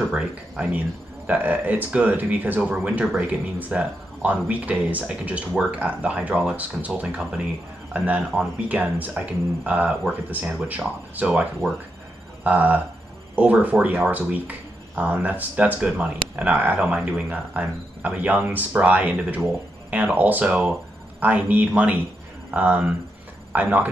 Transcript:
Break, I mean, that it's good because over winter break it means that on weekdays I can just work at the hydraulics consulting company, and then on weekends I can work at the sandwich shop. So I could work over 40 hours a week. That's good money, and I don't mind doing that. I'm a young, spry individual, and also I need money. I'm not